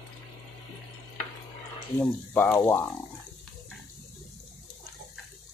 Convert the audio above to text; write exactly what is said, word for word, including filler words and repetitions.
Yun yung bawang.